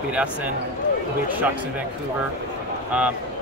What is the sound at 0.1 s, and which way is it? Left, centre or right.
Speech, centre.